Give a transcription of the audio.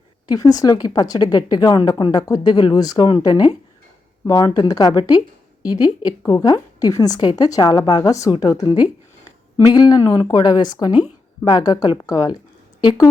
టిఫిన్స్లోకి పచ్చడి గట్టిగా ఉండకుండా కొద్దిగా లూజ్గా ఉంటేనే బాగుంటుంది కాబట్టి ఇది ఎక్కువగా టిఫిన్స్కి అయితే చాలా బాగా సూట్ అవుతుంది. మిగిలిన నూనె కూడా వేసుకొని బాగా కలుపుకోవాలి. ఎక్కువ.